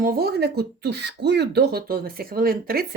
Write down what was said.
Вогнику тушкую до готовності. Хвилин 30.